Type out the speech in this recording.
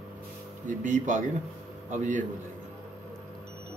ये बीप आ गई ना, अब ये हो जाएगा।